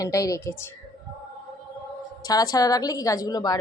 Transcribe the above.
এখানটাই রেখেছি। ছাড়া ছাড়া রাখলে কি গাছগুলো বাড়বে।